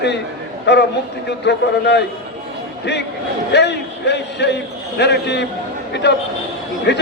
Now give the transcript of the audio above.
তারা মুক্তিযুদ্ধ করে নাই। ঠিক এই সেই ন্যারেটিভ এটা।